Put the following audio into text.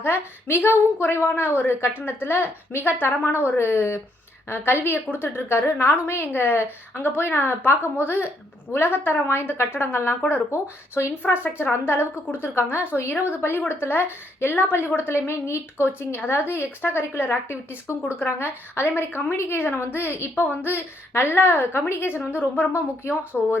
மிகவும் குறைவான ஒரு கட்டணத்தில் மிக தரமான ஒரு கல்வியை கொடுத்துட்ருக்காரு. நானுமே அங்கே போய் நான் பார்க்கும்போது உலகத்தரம் வாய்ந்த கட்டடங்கள்லாம் கூட இருக்கும். ஸோ இன்ஃப்ராஸ்ட்ரக்சர் அந்த அளவுக்கு கொடுத்துருக்காங்க. ஸோ 20 பள்ளிக்கூடத்தில் எல்லா பள்ளிக்கூடத்துலையுமே நீட் கோச்சிங், அதாவது எக்ஸ்ட்ரா கரிக்குலர் ஆக்டிவிட்டீஸ்க்கும் கொடுக்குறாங்க. அதே மாதிரி கம்யூனிகேஷனை வந்து இப்போ வந்து நல்லா கம்யூனிகேஷன் வந்து ரொம்ப ரொம்ப முக்கியம். ஸோ.